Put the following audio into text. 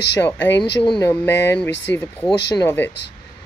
Shall angel nor man receive a portion of it.